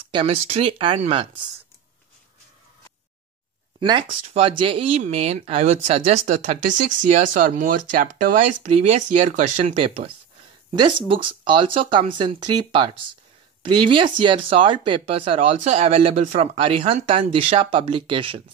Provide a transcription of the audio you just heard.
Chemistry and Maths. Next, for JEE Main, I would suggest the 36 years or more chapter-wise previous year question papers. This book also comes in 3 parts. Previous year solved papers are also available from Arihant and Disha Publications.